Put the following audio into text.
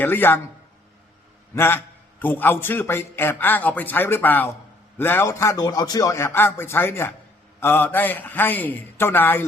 ยนหรือยัง นะถูกเอาชื่อไปแอบอ้างเอาไปใช้หรือเปล่า แล้วถ้าโดนเอาชื่อเอาแอบอ้างไปใช้เนี่ย ได้ให้เจ้านาย